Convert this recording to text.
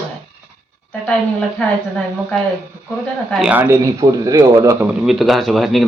त्या टायमिंगला खेळायचं नाही, मग काय करू दे ना काय. ती अंडे फोडते रे बाबा डोक्यामध्ये. मी तर घराच्या बाहेर निघ.